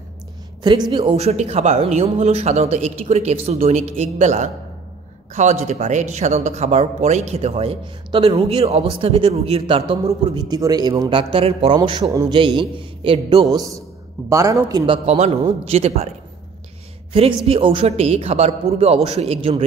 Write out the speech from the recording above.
ফেরেক্সবি ঔষধটি খাবার নিয়ম হলো সাধারণত একটি করে ক্যাপসুল দৈনিক একবেলা খাওয়া যেতে পারে। এটি সাধারণত খাবার পরেই খেতে হয়, তবে রোগীর অবস্থাভেদে রোগীর তারতম্যের উপর ভিত্তি করে এবং ডাক্তারের পরামর্শ অনুযায়ী এর ডোজ বাড়ানো কিংবা কমানো যেতে পারে। ফেরেক্সবি ঔষধটি খাবার পূর্বে অবশ্যই একজন